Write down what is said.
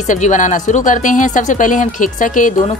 सब्जी बनाना शुरू करते हैं। सबसे पहले हम खेकसा के दोनों